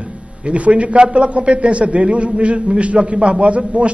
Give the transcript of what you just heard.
Ele foi indicado pela competência dele e o ministro Joaquim Barbosa